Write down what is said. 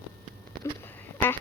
อ่ะ